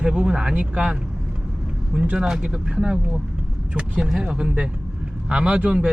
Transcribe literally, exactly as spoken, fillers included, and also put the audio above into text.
대부분 아니까 운전하기도 편하고 좋긴 해요. 근데 아마존.